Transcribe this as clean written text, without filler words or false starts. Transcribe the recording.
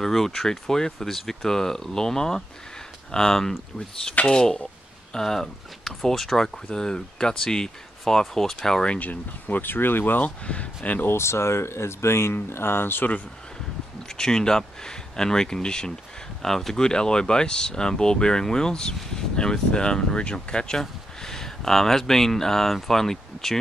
A real treat for you for this Victa lawnmower. With its four-stroke with a gutsy 5 horsepower engine, works really well, and also has been sort of tuned up and reconditioned with a good alloy base, ball bearing wheels, and with an original catcher. Has been finely tuned.